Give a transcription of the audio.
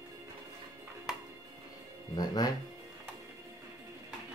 Night night.